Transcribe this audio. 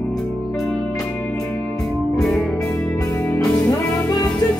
Time after.